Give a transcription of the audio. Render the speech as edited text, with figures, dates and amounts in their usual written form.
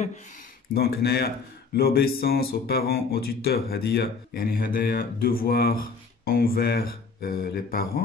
Donc هنايا l'obéissance aux parents, aux tuteurs، هذه يعني هدايا devoir envers les parents.